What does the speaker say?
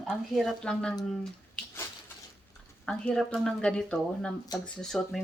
Ang hirap lang ng ganito, na pagsusuot mo yung